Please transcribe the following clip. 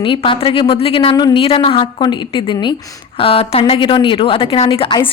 ಪಾತ್ರೆಗೆ ಮೊದಲಿಗೆ ನಾನು ನೀರನ್ನು ಹಾಕ್ಕೊಂಡು ಇಟ್ಟಿದ್ದೀನಿ, ತಣ್ಣಗಿರೋ ನೀರು. ಅದಕ್ಕೆ ನಾನೀಗ ಐಸ್